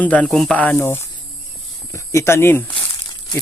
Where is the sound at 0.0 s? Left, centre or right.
Left.